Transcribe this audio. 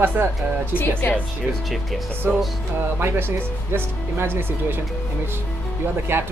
Was the chief guest. Chief Guest. He was a chief guest, of So course. My question is, just imagine a situation in which you are the captain.